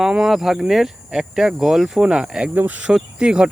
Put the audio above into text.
মামা ভাগ্নের একটা গল্প না, একদম সত্যি ঘটনা।